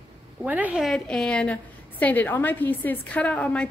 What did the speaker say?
Went ahead and sanded all my pieces, cut out all my